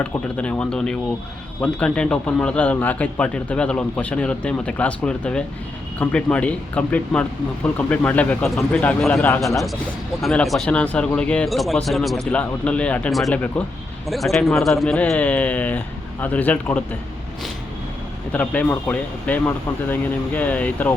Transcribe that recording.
ಕೊಟ್ಟಿರ್ತಾನೆ. ಒಂದು ನೀವು ಒಂದು ಕಂಟೆಂಟ್ ಓಪನ್ ಮಾಡಿದ್ರೆ ಅದ್ರಲ್ಲಿ ನಾಲ್ಕೈದು ಪಾರ್ಟ್ ಇರ್ತವೆ, ಅದ್ರಲ್ಲಿ ಒಂದು ಕ್ವಶನ್ ಇರುತ್ತೆ ಮತ್ತು ಕ್ಲಾಸ್ಗಳು ಇರ್ತವೆ. ಕಂಪ್ಲೀಟ್ ಮಾಡಿ, ಫುಲ್ ಕಂಪ್ಲೀಟ್ ಮಾಡಲೇಬೇಕು. ಅದು ಕಂಪ್ಲೀಟ್ ಆಗಲಿಲ್ಲ ಅಂದರೆ ಆಗಲ್ಲ. ಆಮೇಲೆ ಆ ಕ್ವಶನ್ ಆನ್ಸರ್ಗಳಿಗೆ ತಪ್ಪೋ ಸರಿನೋ ಗೊತ್ತಿಲ್ಲ, ಒಟ್ಟಿನಲ್ಲಿ ಅಟೆಂಡ್ ಮಾಡಲೇಬೇಕು. ಅಟೆಂಡ್ ಮಾಡ್ದಾದ್ಮೇಲೆ ಅದು ರಿಸಲ್ಟ್ ಕೊಡುತ್ತೆ. ಈ ಥರ ಪ್ಲೇ ಮಾಡ್ಕೊಳ್ಳಿ. ಪ್ಲೇ ಮಾಡ್ಕೊತಿದ್ದಂಗೆ ನಿಮಗೆ ಈ ಥರ.